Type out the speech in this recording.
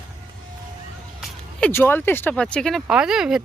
এই জল তেষ্টা পাচ্ছে, এখানে পাওয়া যাবে?